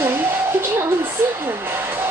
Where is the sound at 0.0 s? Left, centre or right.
Right.